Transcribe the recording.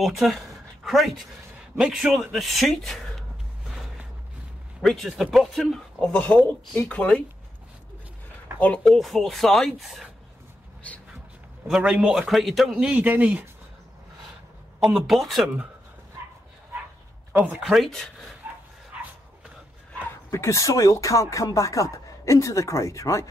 Water crate. Make sure that the sheet reaches the bottom of the hole equally on all four sides of the rainwater crate. You don't need any on the bottom of the crate because soil can't come back up into the crate, right?